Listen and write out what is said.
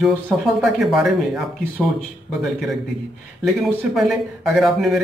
जो सफलता के बारे में आपकी सोच बदल के रख देगी। लेकिन उससे पहले अगर आपने मेरे